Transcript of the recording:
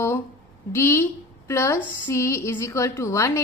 D plus C is equal to 180.